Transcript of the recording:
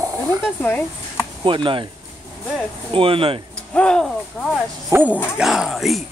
Isn't this nice? What nice? This. What nice? Oh gosh. Oh, yeah.